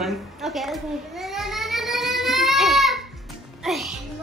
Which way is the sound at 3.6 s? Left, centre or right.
Centre.